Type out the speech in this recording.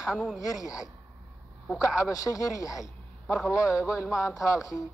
Xanuun yar yahay, uu ka cabasho yar yahay marka loo eego ilma aan talaalkii.